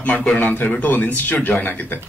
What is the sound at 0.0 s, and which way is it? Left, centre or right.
A man's voice, left.